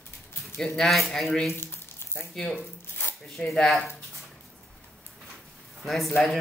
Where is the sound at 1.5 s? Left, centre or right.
Left.